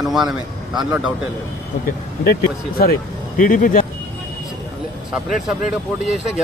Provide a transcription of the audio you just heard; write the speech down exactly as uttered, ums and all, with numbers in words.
అనుమానమే, దాంట్లో డౌటే లేదు. ఓకే, అంటే sorry TDP separate సపరేట్గా పోటీ చేసినా.